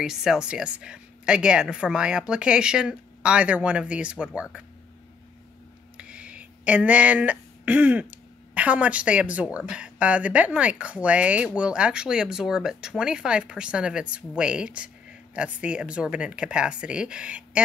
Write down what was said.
Celsius. Again, for my application, either one of these would work. And then how much they absorb. The bentonite clay will actually absorb 25% of its weight. That's the absorbent capacity.